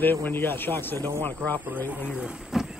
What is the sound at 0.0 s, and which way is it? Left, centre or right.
Speech, left.